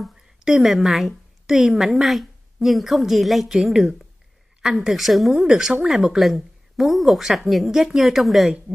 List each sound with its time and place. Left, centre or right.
0.0 s a woman's voice: centre